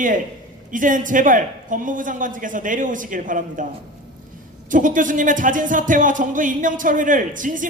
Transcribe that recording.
이제는 제발 법무부 장관직에서 내려오시길 바랍니다. 조국 교수님의 자진 사퇴와 정부의 임명 처리를 진심.